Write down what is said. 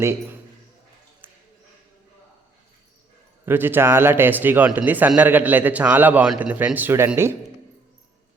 రుచి చాలా టేస్టీగా ఉంటుంది. సన్నరగడ్డలు అయితే చాలా బాగుంటుంది ఫ్రెండ్స్, చూడండి.